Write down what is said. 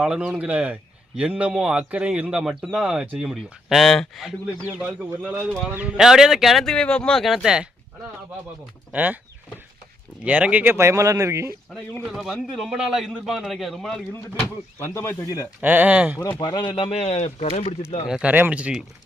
வாழணுங்கிற எண்ணமோ அக்கறையும் இருந்தா மட்டும்தான் செய்ய முடியும். காட்டுக்குள்ள எப்படி ஒரு வாழ்க்கை ஒரு நாளாவது வாழணும்னு. அப்படியே அந்த கிணத்துக்கு போய் பார்ப்போமா கிணத்தை? ஆனா பாப்போம். ஆ, இறங்கிக்கே பயமாலான்னு இருக்கு. ஆனா இவங்க வந்து ரொம்ப நாளா இருந்திருப்பாங்கன்னு நினைக்கிறேன். ரொம்ப நாள் இருந்துட்டு இப்ப வந்த மாதிரி தெரியல. ஆ ஆ. பூரா பறம் எல்லாமே கரையும் பிடிச்சிட்டுல. கரையா முடிச்சிருக்கு.